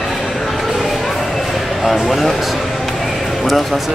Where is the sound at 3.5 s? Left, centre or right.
Centre.